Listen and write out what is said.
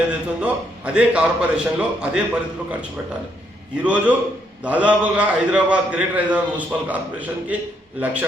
ఏదైతుందో అదే కార్పొరేషన్లో అదే పరిధిలో ఖర్చు పెట్టాలి. ఈరోజు దాదాపుగా హైదరాబాద్ గ్రేటర్ హైదరాబాద్ మున్సిపల్ కార్పొరేషన్కి 1,00,000.